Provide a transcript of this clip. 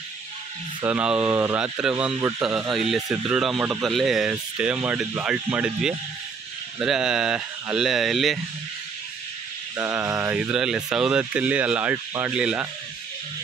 So ನಾವು ರಾತ್ರಿ ಬಂದ್ಬಿಟ್ಟು ಇಲ್ಲಿ ಸಿದ್ಧರೂಢ ಮಠದಲ್ಲಿ ಸ್ಟೇ ಮಾಡಿದ್ವಿ, ಹಾಲ್ಟ್ ಮಾಡಿದ್ವಿ. ಅಂದರೆ ಅಲ್ಲೇ ಎಲ್ಲಿ ಇದರಲ್ಲಿ ಸವದತ್ತಿಯಲ್ಲಿ ಅಲ್ಲಿ ಹಾಲ್ಟ್ ಮಾಡಲಿಲ್ಲ.